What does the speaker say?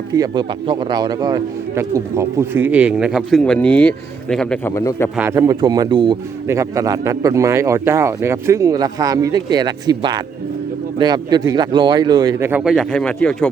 ที่อำเภอปากช่องเราแล้วก็ทางกลุ่มของผู้ซื้อเองนะครับ ซึ่งวันนี้นะครับนะครับวันนกจะพาท่านผู้ชมมาดูนะครับตลาดนัดต้นไม้อเจ้านะครับ ซึ่งราคามีตั้งแต่หลัก10 บาท นะครับจนถึงหลักร้อยเลยนะครับ ก็อยากให้มาเที่ยวชม